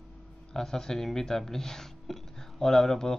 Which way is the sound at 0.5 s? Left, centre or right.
Centre.